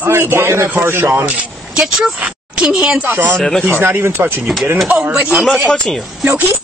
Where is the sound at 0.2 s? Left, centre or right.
Right.